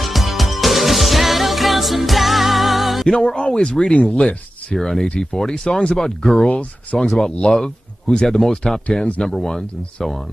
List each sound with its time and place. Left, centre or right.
0.0 s music: centre
3.1 s speech: centre